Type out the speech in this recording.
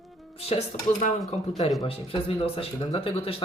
Przez to poznałem komputery właśnie, przez Windowsa 7, dlatego też.